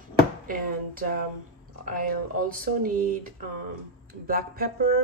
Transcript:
And I'll also need black pepper.